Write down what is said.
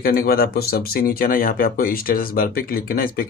करने के बाद आपको सबसे नीचे आना, यहाँ पे आपको स्टेटस बार पे क्लिक करना है। इस पे।